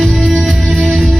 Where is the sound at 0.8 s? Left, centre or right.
Centre.